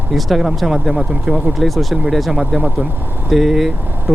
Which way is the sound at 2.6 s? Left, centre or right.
Right.